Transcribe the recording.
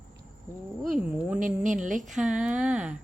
อุ้ย หมูเน้นๆ เลยค่ะ